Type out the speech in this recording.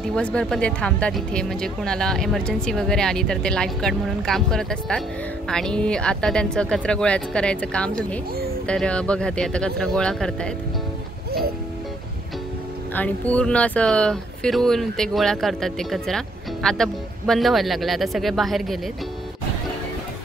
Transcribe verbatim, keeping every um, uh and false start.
दिवसभर पण ते थांबतात इथे, म्हणजे कुणाला एमर्जन्सी वगैरे आली तर ते लाईफ गार्ड म्हणून काम करत असतात. आणि आता त्यांचं कचरा गोळ्याच करायचं काम आहे. तर बघा, ते आता कचरा गोळा करतायत आणि पूर्ण असं फिरून ते गोळा करतात ते कचरा. आता बंद व्हायला लागलं, आता सगळे बाहेर गेलेत.